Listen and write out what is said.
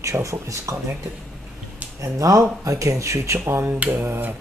12 volt is connected. And now I can switch on the